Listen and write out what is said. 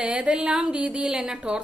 ഏതെല്ലാം രീതിയിൽ എന്നെ